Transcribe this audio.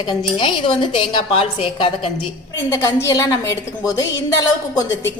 கஞ்சிங்க. இது வந்து தேங்காய் பால் சேர்க்காத கஞ்சி. இந்த கஞ்சியெல்லாம் நம்ம எடுத்துக்கும் போது இந்த அளவுக்கு கொஞ்சம்.